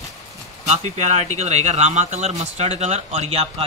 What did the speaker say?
काफी प्यारा आर्टिकल रहेगा, रामा colour, mustard colour और ये आपका।